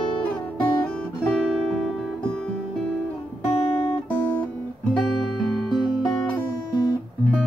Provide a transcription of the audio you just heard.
(no speech)